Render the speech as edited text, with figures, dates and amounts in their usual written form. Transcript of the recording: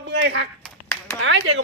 เมื่อยหัก หายใจก็